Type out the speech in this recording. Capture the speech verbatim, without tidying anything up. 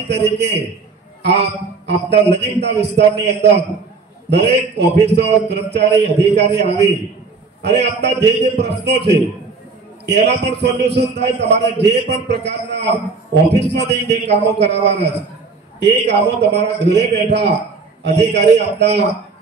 તરીકે આ આપના નજીકના વિસ્તારની અંદર દરેક ઓફિસર, કર્મચારી, અધિકારી આવી અને આપના જે જે પ્રશ્નો છે એના પણ સોલ્યુશન થાય. તમારે જે પણ પ્રકારના ઓફિસમાં જઈ જે કામો કરાવવાના છે એ કામો તમારા ઘરે બેઠા અધિકારી આપના.